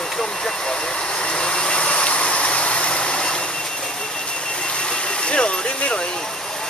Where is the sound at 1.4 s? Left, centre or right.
Left.